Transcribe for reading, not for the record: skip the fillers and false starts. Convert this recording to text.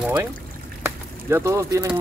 Como ven, ya todos tienen.